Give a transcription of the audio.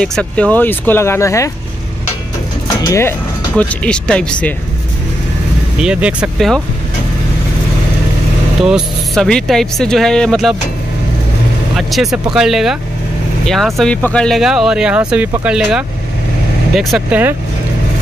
देख सकते हो इसको लगाना है, ये कुछ इस टाइप से, ये देख सकते हो। तो सभी टाइप से जो है ये मतलब अच्छे से पकड़ लेगा, यहाँ से भी पकड़ लेगा और यहाँ से भी पकड़ लेगा, देख सकते हैं।